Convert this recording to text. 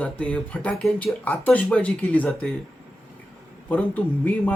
जाते, फटाक्यांची आतषबाजी केली जाते. परंतु मी.